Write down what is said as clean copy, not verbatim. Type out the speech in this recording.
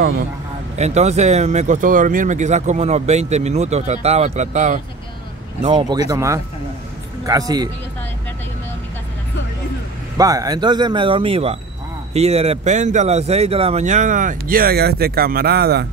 Entonces me costó dormirme quizás como unos 20 minutos, trataba. No, un poquito más. Casi. Yo estaba despierta, yo me dormí casi a las 5. Va, entonces me dormí, va. Y de repente a las 6 de la mañana llega este camarada.